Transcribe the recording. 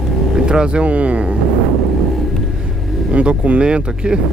Vim trazer um documento aqui.